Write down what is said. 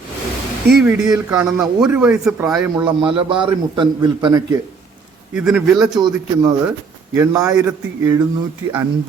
ഈ വീഡിയോയിൽ കാണുന്ന 1 വയസ്സ് പ്രായമുള്ള മലബാറി മുട്ടൻ വിൽപ്പനയ്ക്ക്. ഇതിന് വില ചോദിക്കുന്നത് 8,750.